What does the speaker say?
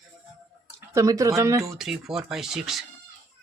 તો મિત્રો, તમે 1 2 3 4 5 6.